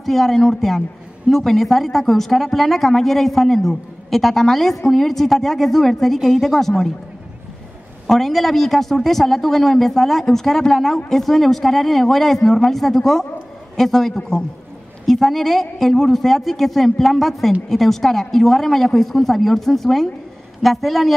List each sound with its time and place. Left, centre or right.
0.0 s a woman's voice: centre
6.1 s a woman's voice: centre
6.4 s a woman's voice: centre
8.1 s a woman's voice: centre